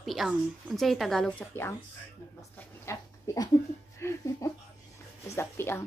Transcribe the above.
Piang. Unsay Tagalog sa piang? Basta piang. Piang. Basta piang.